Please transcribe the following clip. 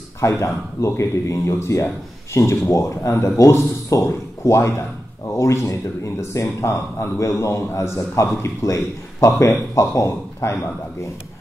Kaidan, located in Yotsuya, Shinjuku Ward, and the ghost story, Kwaidan, originated in the same town and well known as a kabuki play, performed time and again.